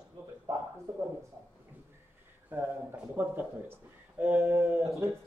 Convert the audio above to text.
No tak. Tak, to jest dokładnie to samo. Tak, dokładnie tak to jest.